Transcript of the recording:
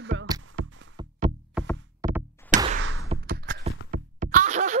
Bro.